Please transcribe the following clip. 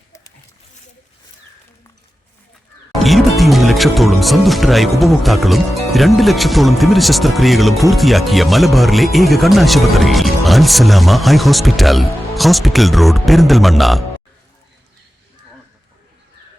21 ലക്ഷത്തോളം സന്തുഷ്ടരായ ഉപഭോക്താക്കളും 2 ലക്ഷത്തോളം തിമിര ശസ്ത്രക്രിയകളും പൂർത്തിയാക്കിയ മലബാറിലെ ഏക കണ്ണാശുപത്രി, Al Salama eye hospital, hospital road, Perinthalmanna.